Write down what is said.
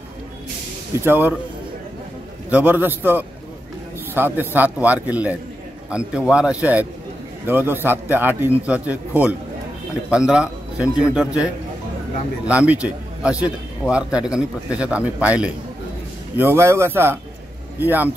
तिच्यावर जबरदस्त 6 ते 7 वार केलेले आहेत आणि ते वार असे आहेत, जवळजवळ 7 ते 8 इंचाचे खोल आणि 15 सेंटीमीटरचे लांबीचे असे वार त्या ठिकाणी प्रत्यक्षात आम्ही पाहिले. योगायोग असा की आमच्या.